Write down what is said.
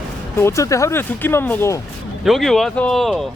어쩔 때 하루에 두 끼만 먹어. 여기 와서.